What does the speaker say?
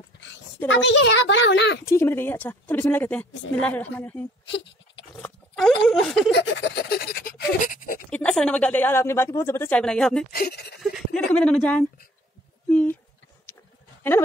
अब ये है, आप बड़ा होना। ठीक है, मेरे लिए अच्छा। चलो बिस्मिल्लाह कहते हैं। बिस्मिल्लाहिर्रहमानिर्रहीम। इतना सारा नमक डाल दिया यार आपने, बाकी बहुत जबरदस्त चाय बनाई है आपने। ये देखो मेरे नानू जान, है ना।